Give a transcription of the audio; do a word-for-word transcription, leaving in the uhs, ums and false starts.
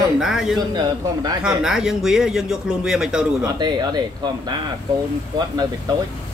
ធម្មតាយើង ធម្មតា ធម្មតាយើងវាយើងយកខ្លួនវាមិនទៅរួចបង អត់ទេអត់ទេធម្មតាកូនគាត់នៅពីតូច។